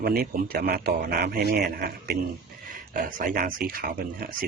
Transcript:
วันนี้ผมจะมาต่อน้ำให้แม่นะฮะเป็น สายยางสีขาวเป็นฮะ